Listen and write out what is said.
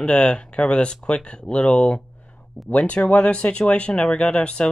To cover this quick little winter weather situation that we got ourselves.